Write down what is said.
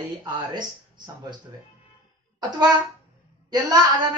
IRS ಸಂಭವಿಸ್ತದೆ. ಅಥವಾ ಎಲ್ಲ ಆದಾನ.